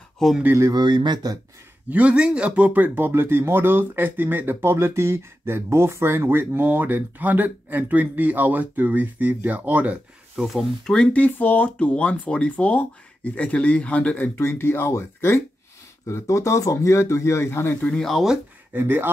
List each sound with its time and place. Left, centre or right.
0.2 s speech: centre
0.7 s speech: right
1.9 s speech: centre
10.3 s speech: centre
10.8 s speech: centre; by 17.7 s left
17.8 s speech: centre
18.7 s speech: right